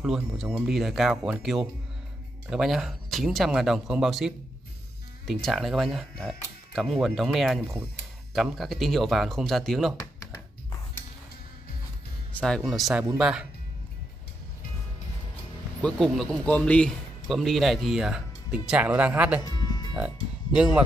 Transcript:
Luôn một dòng âm ly đời cao của Onkyo các bác nhá, 900.000 đồng không bao ship. Tình trạng này các bác nhá. Đấy, cắm nguồn đóng ne nhưng mà không cắm các cái tín hiệu vào không ra tiếng đâu. Size cũng là size 43. Cuối cùng nó có một con âm ly. Con âm ly này thì tình trạng nó đang hát đây. Đấy. Nhưng mà.